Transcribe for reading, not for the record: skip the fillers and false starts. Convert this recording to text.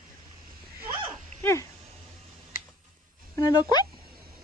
Here. Want a little quack?